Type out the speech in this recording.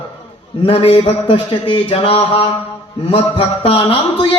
न मे भक्तश्च ते जनाः मद्भक्तानां तु.